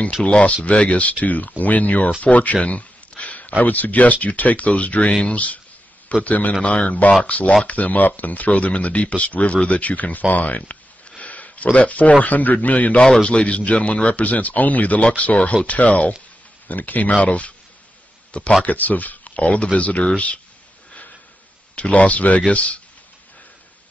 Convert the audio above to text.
To Las Vegas to win your fortune, I would suggest you take those dreams, put them in an iron box, lock them up, and throw them in the deepest river that you can find. For that $400 million, ladies and gentlemen, represents only the Luxor Hotel, and it came out of the pockets of all of the visitors to Las Vegas.